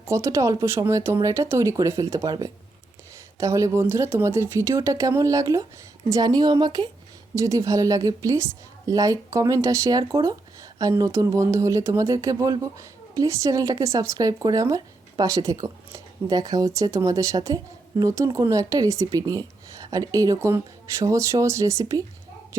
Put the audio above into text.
কতটা অল্প সময়ে তোমরা এটা তৈরি করে ফেলতে পারবে। তাহলে বন্ধুরা, তোমাদের ভিডিওটা কেমন লাগলো জানিও আমাকে। যদি ভালো লাগে please like, comment R share করো। আর নতুন বন্ধু হলে তোমাদেরকে বলবো প্লিজ চ্যানেলটাকে সাবস্ক্রাইব করে আমার পাশে থেকো। দেখা হচ্ছে তোমাদের সাথে নতুন কোনো একটা রেসিপি নিয়ে। আর এইরকম সহজ সহজ রেসিপি।